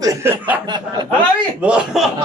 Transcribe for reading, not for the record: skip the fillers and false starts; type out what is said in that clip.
A la vez. No.